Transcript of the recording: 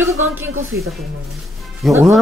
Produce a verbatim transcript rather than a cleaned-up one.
れが眼瞼下垂だと思います。いや、俺は。